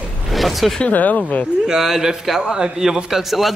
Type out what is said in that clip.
Tá com seu chinelo, velho. Ah, ele vai ficar lá e eu vou ficar com o celular.